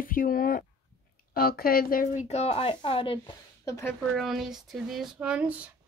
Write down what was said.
If you want. Okay, there we go. I added the pepperonis to these ones.